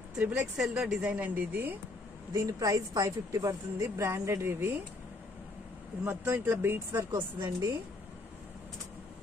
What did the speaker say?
XXL లో design అండి ఇది. దీని ప్రైస్ 550 పడుతుంది. బ్రాండెడ్ ఇవి. ఇది మొత్తం ఇట్లా బీడ్స్ వర్క్ వస్తుందండి.